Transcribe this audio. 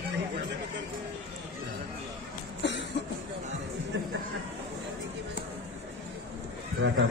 थोड़ा सा।